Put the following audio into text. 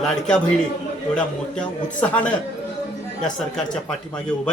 लाडक्या बहिणी एवढ्या मोठ्या उत्साहानं या सरकारच्या पाठीमागे उभ्या.